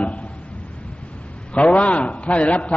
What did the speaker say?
เขาว่าถ้าได้รับ